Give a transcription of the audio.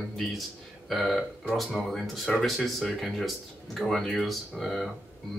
These ROS nodes into services, so you can just go and use.